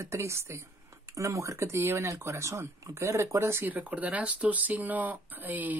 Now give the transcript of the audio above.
Triste, una mujer que te lleva en el corazón, ¿ok? Recuerda, si recordarás tu signo.